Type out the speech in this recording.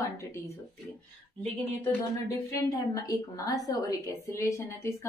Quantities होती है, लेकिन ये तो दोनों डिफरेंट है, एक मास है और एक एक्सेलरेशन है, तो इसका।